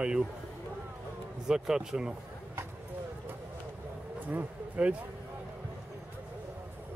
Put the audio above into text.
Imaju zakačeno. Ajde.